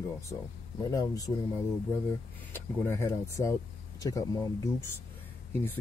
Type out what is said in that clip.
Go. So right now I'm just waiting on my little brother. I'm gonna head out south, check out Mom Dukes. He needs to